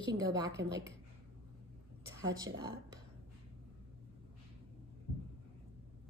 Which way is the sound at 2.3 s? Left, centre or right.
Centre.